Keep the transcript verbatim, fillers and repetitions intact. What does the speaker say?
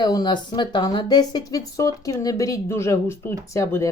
У нас сметана десять відсотків, не беріть дуже густу, ця буде.